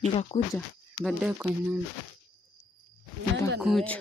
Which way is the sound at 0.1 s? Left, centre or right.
Left.